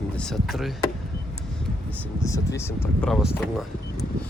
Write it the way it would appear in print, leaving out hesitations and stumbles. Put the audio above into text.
73, 88, так, права сторона.